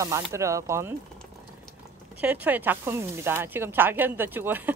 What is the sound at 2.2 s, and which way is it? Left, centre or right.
Speech, centre.